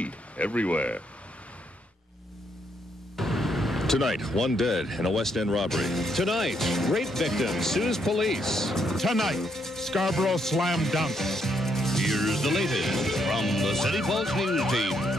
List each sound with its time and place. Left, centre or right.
0.0 s speech: left
3.2 s speech: centre